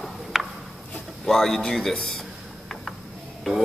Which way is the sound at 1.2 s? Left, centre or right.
Centre.